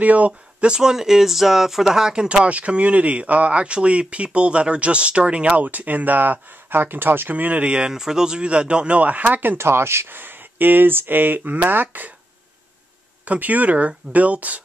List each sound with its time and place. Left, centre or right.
0.0 s speech: right
0.7 s speech: centre
2.4 s speech: right
5.6 s speech: right
7.9 s speech: centre; by 9.6 s right
9.6 s speech: right
13.2 s speech: right